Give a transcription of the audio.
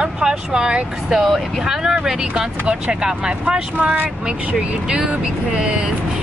Poshmark, so if you haven't already gone to go check out my Poshmark, make sure you do, because